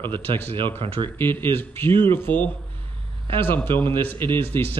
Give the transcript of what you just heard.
Of the Texas Hill Country. It is beautiful. As I'm filming this, it is the